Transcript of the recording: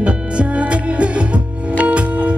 남자인데.